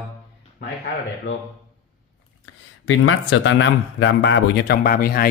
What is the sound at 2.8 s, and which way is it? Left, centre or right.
Speech, left.